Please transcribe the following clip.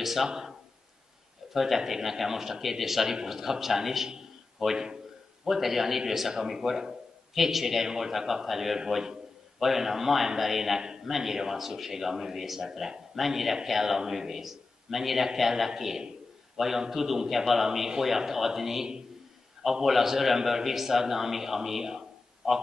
Időszak, föltették nekem most a kérdést a riport kapcsán is, hogy volt egy olyan időszak, amikor kétségeim voltak afelől, hogy vajon a ma emberének mennyire van szüksége a művészetre, mennyire kell a művész, mennyire kellek én, vajon tudunk-e valami olyat adni, abból az örömből visszaadni, ami